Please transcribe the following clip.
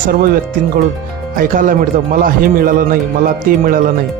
सर्व व्यक्तींकडून ऐकायला मिळतं, मला हे मिळालं नाही, मला ते मिळालं नाही.